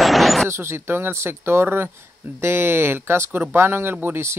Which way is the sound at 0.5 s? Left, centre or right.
Right.